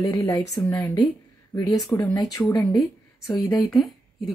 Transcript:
Lives ఉన్నాయండి, videos కూడా ఉన్నాయి, చూడండి. సో ఇదైతే ఇది.